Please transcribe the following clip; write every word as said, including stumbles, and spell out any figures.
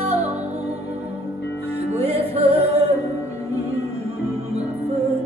With her.